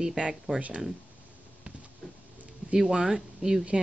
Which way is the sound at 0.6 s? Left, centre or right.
Right.